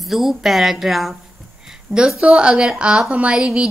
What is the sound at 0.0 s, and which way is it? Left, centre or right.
A woman's voice, centre.